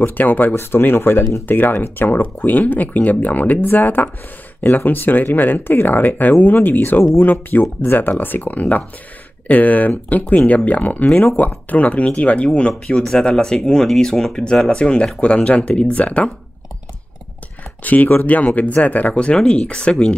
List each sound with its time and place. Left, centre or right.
0.0 s speech: left
0.6 s speech: left
13.1 s speech: centre
17.8 s speech: left; by 20.2 s centre